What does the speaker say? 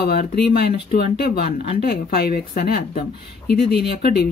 3 minus 2 అంటే 1, అంటే 5x అనే అర్థం. ఇది దీని యొక్క డివిజన్.